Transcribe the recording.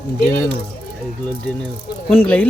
ড্রেনের মাল, এগুলো ড্রেনের। কোনগুলো?